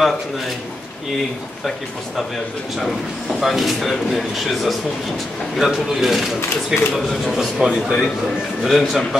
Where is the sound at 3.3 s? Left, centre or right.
Centre.